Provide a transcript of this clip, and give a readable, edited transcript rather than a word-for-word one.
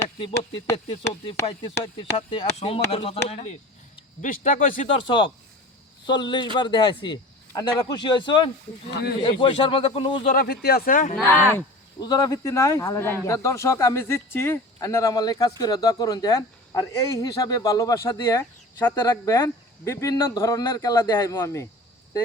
31, 32, 33, 34, 35, 36, 37, 38, 39, 40। 20টা কইছি দর্শক, 40 বার দেখাইছি। আপনারা খুশি হয়েছেন? এই পয়সার মধ্যে কোনো উজরা ফিতি আছে? উজরা ফিতি নাই। তা দর্শক, আমি জিতছি, আপনারা আমার লেখাজ করে দোয়া করুন দেন। আর এই হিসাবে ভালোবাসা দিয়ে সাথে রাখবেন, বিভিন্ন ধরনের খেলা দেখাইবো আমি।